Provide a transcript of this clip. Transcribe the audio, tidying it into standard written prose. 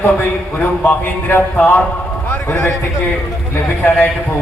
ഒരു മഹീന്ദ്ര താർ ഒരു വ്യക്തിക്ക് ലഭിക്കാനായിട്ട് പോകും.